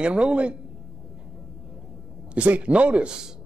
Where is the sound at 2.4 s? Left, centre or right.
Centre.